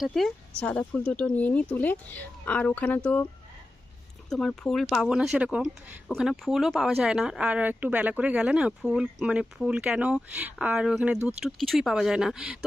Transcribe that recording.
সাথে সাদা ফুল দুটো নিয়ে নিই তুলে। আর ওখানে তো তোমার ফুল পাবো না সেরকম, ওখানে ফুলও পাওয়া যায় না। আর একটু বেলা করে গেলে না ফুল, মানে ফুল কেন, আর ওখানে দুধ টুধ কিছুই পাওয়া যায় না। তো।